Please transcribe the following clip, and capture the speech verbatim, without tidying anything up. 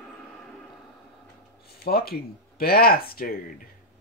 Fucking bastard.